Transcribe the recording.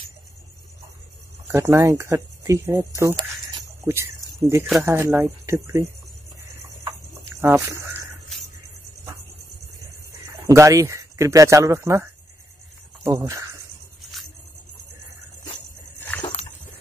घटनाएं घटती है तो कुछ दिख रहा है लाइट पे। आप गाड़ी कृपया चालू रखना। और।